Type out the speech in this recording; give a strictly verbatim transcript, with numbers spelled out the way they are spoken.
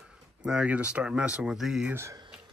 Now I get to start messing with these.